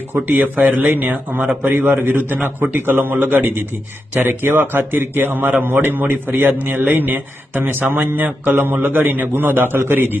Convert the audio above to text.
ખોટી એફઆઈઆર લઈને અમારા પરિવાર વિરુદ્ધના ખોટી કલમો લગાડી દીધી, જ્યારે કેવા ખાતિર કે અમારા મોડી મોડી ફરિયાદને લઈને તમે સામાન્ય કલમો લગાડીને ગુનો દાખલ કરી દીધો.